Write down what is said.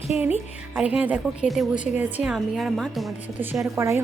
খেয়ে নিই। আর এখানে দেখো খেতে বসে গেছি আমি আর মা, তোমাদের সাথে শেয়ার করাই।